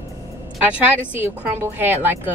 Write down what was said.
I tried to see if Crumbl had like